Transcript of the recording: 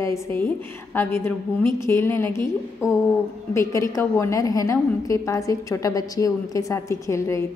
ऐसे ही। अब इधर भूमि खेलने लगी, वो बेकरी का ओनर है ना, उनके पास एक छोटा बच्ची है, उनके साथ ही खेल रही थी।